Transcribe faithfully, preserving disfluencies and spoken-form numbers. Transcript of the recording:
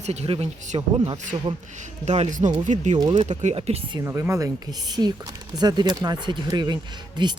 Гривень всього-навсього. Далі знову від Біоли такий апельсиновий маленький сік за дев'ятнадцять гривень. двісті.